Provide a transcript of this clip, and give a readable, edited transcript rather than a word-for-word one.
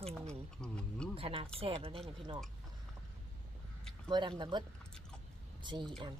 ขนาดแซ่บแล้วได้เนี่ยพี่น้อง บ่ดำแบบเบิด สี่อัน